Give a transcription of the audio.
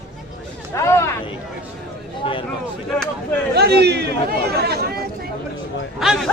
এই শেয়ার বাক্সে।